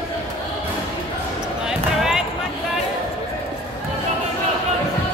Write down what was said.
It's all right, come on, you got it.